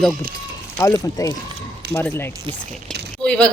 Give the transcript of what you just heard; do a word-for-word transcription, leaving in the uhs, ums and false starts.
ಹೋಗ್ಬಿಡ್ತು ಹಾಲು ಮತ್ತು ಮಾರ್ಲೈಟ್ ಬಿಸ್ಕೆಟ್. ಇವಾಗ.